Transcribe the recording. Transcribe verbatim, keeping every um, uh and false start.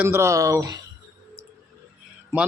Mandra.